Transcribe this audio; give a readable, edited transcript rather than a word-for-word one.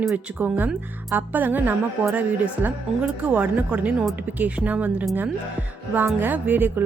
வச்சுக்கோங்க. அப்போதாங்க நம்ம போகிற வீடியோஸ்லாம் உங்களுக்கு உடனுக்குடனே நோட்டிஃபிகேஷனாக வந்துடுங்க. வாங்க வீடியோக்குள்ளே.